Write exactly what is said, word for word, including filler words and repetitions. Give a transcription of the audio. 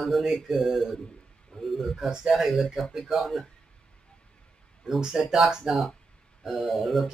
Donné que le Cancer et le Capricorne, donc cet axe dans euh, le